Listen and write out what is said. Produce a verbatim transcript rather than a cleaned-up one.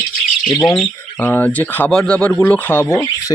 এবং যে খাবার দাবারগুলো খাওয়াবো।